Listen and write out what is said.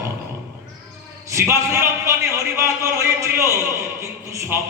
শ্রীবাসের অঙ্গনে হরিবাসর হয়েছিল, কিন্তু সব।